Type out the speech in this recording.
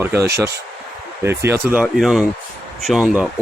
Arkadaşlar. Fiyatı da inanın şu anda.